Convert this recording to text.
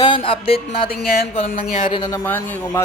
Yan, update natin ngayon kung anong nangyari na naman ngayong umaga.